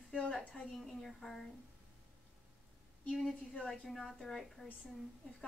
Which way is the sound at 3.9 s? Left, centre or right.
Centre.